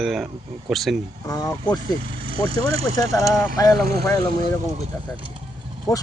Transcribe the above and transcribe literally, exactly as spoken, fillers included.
করছেন নি? আহ, করছে করছে মানে কইছে তারা পায়ালামো পায়ালামো এরকম কইতাছে আর কি।